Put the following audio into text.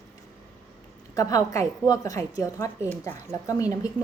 กะเพราไก่คั่วกับไข่เจียวทอดเองจ้ะแล้วก็มีน้ำพริก